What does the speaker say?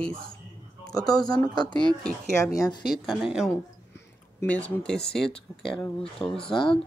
Eu tô usando o que eu tenho aqui, que é a minha fita, né? É o mesmo tecido que eu tô usando.